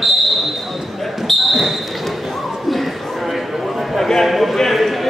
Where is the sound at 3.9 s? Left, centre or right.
Centre.